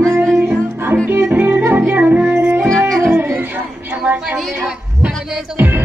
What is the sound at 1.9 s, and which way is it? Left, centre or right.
Music, right.